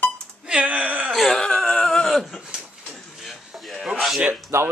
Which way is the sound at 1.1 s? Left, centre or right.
Centre.